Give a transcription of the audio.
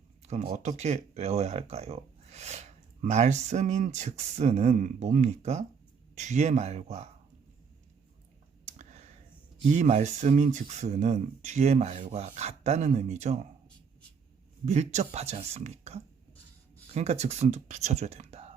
그럼 어떻게 외워야 할까요? 말씀인 즉슨은 뭡니까? 뒤에 말과 이 말씀인 즉슨은 뒤에 말과 같다는 의미죠. 밀접하지 않습니까? 그러니까 즉슨도 붙여줘야 된다.